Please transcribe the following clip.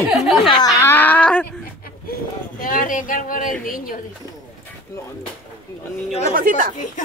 Se va a arriesgar por el niño. No, no, niño, la pancita.